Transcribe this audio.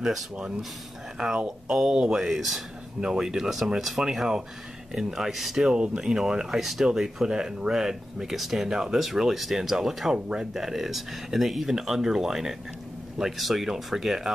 This one, I'll Always Know What You Did Last Summer. It's funny how, and I still, you know, I still, they put that in red, make it stand out. This really stands out. Look how red that is. And they even underline it, like, so you don't forget.